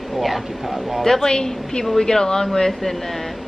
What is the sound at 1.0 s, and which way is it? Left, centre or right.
Speech, centre.